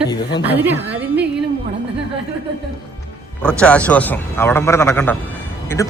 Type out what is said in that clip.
അതിന് ആദ്യമേ ഇങ്ങനെ മുടങ്ങ. കുറച്ച് ആശ്വാസം, അവിടം വരെ നടക്കണ്ട. എന്റെ.